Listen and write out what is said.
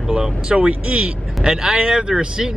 Below. So we eat, and I have the receipt.